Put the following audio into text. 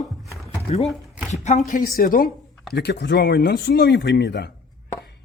그리고 기판 케이스에도 이렇게 고정하고 있는 순놈이 보입니다.